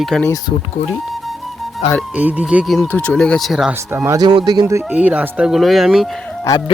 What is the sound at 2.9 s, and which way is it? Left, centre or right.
Speech, left.